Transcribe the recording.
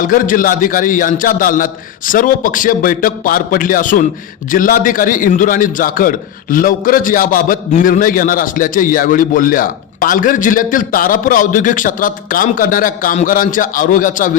पालघर जिल्हाधिकारी यांच्या दालनात सर्वपक्षीय बैठक पार पडली असून जिल्हाधिकारी इंदुराणी जाखड लवकरच याबाबत निर्णय घेणार असल्याचे यावेळी बोलल्या. पालघर जिल्ह्यातील तारापूर औद्योगिक क्षेत्रात काम करणाऱ्या कामगारांच्या आरोग्याचा.